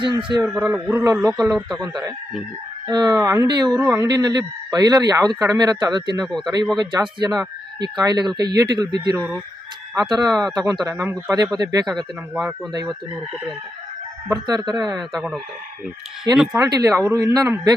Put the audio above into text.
Agency ಅವ್ರು ಬರಲ್ಲ, ಊರುಗಳಲ್ಲಿ ಲೋಕಲ್ ಅವ್ರು ತಗೊಂತಾರೆ. ಅಂಗಡಿಯವರು ಅಂಗಡಿನಲ್ಲಿ ಬೈಲರ್ ಯಾವ್ದು ಕಡಿಮೆ ಇರುತ್ತೆ ಅದು ತಿನ್ನಕ್ಕೆ ಹೋಗ್ತಾರೆ. ಇವಾಗ ಜಾಸ್ತಿ ಜನ ಈ ಕಾಯಿಲೆಗಳಿಗೆ ಏಟುಗಳು ಬಿದ್ದಿರೋರು ಆ ಥರ ತಗೊಂತಾರೆ. ನಮ್ಗೆ ಪದೇ ಪದೇ ಬೇಕಾಗತ್ತೆ, ನಮ್ಗೆ ವಾರಕ್ಕೆ ಒಂದು 50-100 ಕೊಟ್ರಿ ಅಂತ ಬರ್ತಾ ಇರ್ತಾರೆ, ತಗೊಂಡು ಹೋಗ್ತಾರೆ. ಏನು ಫಾಲ್ಟ್ ಇಲ್ಲ, ಅವರು ಇನ್ನೂ ನಮ್ಗೆ ಬೇಕು.